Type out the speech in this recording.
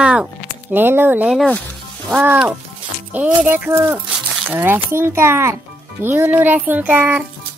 ले लो ले लो। वाओ, ये देखो racing car, yellow racing car.